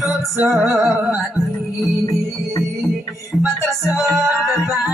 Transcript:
Mati. Matur suwun, Bapak.